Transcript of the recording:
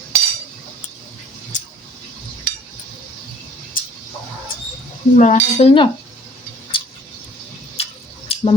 Mga nyo.